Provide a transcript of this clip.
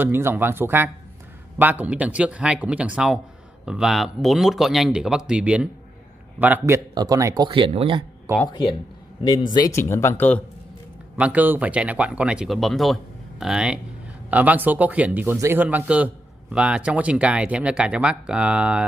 Những dòng vang số khác. 3 cổng mic đằng trước, 2 cổng mic đằng sau và 4 mút cọ nhanh để các bác tùy biến. Và đặc biệt ở con này có khiển các bác nhá, có khiển nên dễ chỉnh hơn vang cơ. Vang cơ phải chạy lại quặn, con này chỉ còn bấm thôi. Đấy. Vang số có khiển thì còn dễ hơn vang cơ. Và trong quá trình cài thì em sẽ cài cho bác.